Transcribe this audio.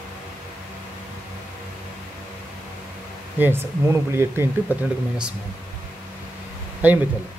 ஏன் sir 3.8 into 10⁻³. 57.